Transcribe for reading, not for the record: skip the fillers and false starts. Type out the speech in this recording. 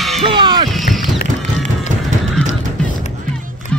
Come on!